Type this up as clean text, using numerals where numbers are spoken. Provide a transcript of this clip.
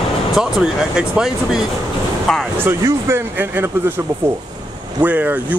Talk to me. Explain to me. All right, so you've been in a position before where you